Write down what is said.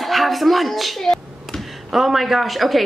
Have some lunch. Oh my gosh. Okay,